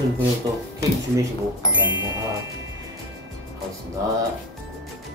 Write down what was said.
그리고 또 케이크 준비하시고 감사합니다. 고맙습니다.